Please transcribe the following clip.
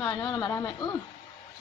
Ano, marami.